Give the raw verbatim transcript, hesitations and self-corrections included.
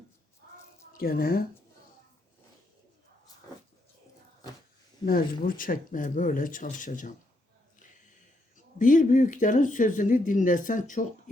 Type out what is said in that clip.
Gene mecbur çekmeye böyle çalışacağım. Bir büyüklerin sözünü dinlesen çok.